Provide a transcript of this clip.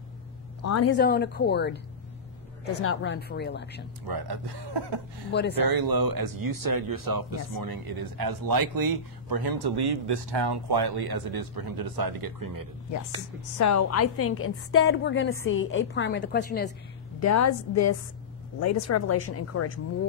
on his own accord, does not run for re-election? Right. What is that? Very low. As you said yourself this morning, it is as likely for him to leave this town quietly as it is for him to decide to get cremated. Yes. So I think instead we're going to see a primary. The question is, does this latest revelation encourage more